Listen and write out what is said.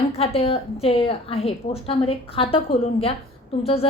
खाते जे आहे पोस्टामध्ये खातं खोलून घ्या. तुमचं जर.